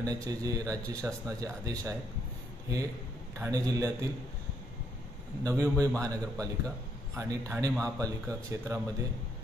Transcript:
करण्याचे जे राज्य शासनाचे आदेश आहेत, हे ठाणे जिल्ह्यातील नवी मुंबई महानगरपालिका आणि ठाणे महापालिका क्षेत्रामध्ये.